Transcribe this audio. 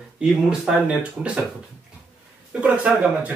ఈ మూడు స్థాయిలు నేర్చుకుంటే సరిపోతుంది. ఇప్పుడు ఒకసారి గమనించండి.